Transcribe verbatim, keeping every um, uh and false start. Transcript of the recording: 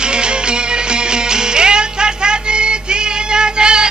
El terseni.